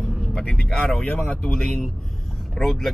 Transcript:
Patindig araw, yung mga two-lane road lang.